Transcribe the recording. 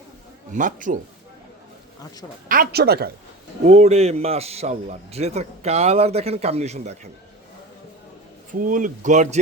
মাত্র 800 টাকা। 800 টাকায়। ওরে মাশাল্লাহ, ড্রেসের কালার দেখেন, কম্বিনেশন দেখেন, ফুল গর্জিয়াস।